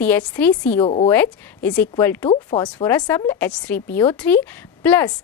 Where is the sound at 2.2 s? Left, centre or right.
Centre.